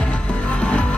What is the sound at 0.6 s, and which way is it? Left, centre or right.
Music, centre.